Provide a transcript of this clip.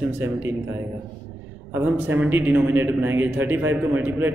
17 का आएगा। अब हम 70 डिनोमिनेटर बनाएंगे, 35 को मल्टीप्लाई।